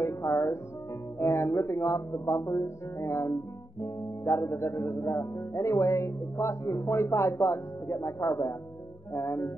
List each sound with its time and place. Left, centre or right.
0.0 s music: left
1.2 s speech: left
3.8 s music: left
9.1 s speech: left